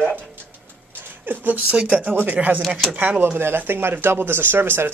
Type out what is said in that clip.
It looks like that elevator has an extra panel over there. That thing might have doubled as a service at a